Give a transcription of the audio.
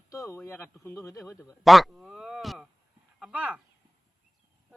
তো ওই এক একটু সুন্দর হতে হতে পারে। ও আব্বা।